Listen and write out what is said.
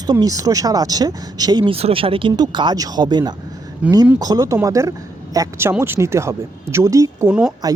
মিশ্র সার আছে সেই মিশ্র সারে কিন্তু কাজ হবে না। নিম খোলও তোমাদের 1 চামচ নিতে হবে। যদি কোনো।